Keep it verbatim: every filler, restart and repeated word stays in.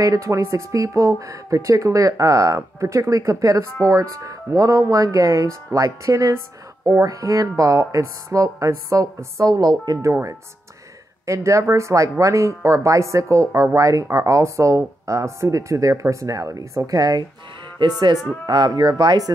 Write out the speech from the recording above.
To twenty-six people, particularly, uh, particularly competitive sports, one-on-one games like tennis or handball, and slow and so, solo endurance. Endeavors like running or bicycle or riding are also, uh, suited to their personalities, okay? It says, uh, your advice is